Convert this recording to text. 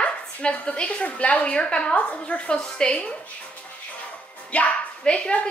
Met dat ik een soort blauwe jurk aan had op een soort van steen. Ja. Weet je welke?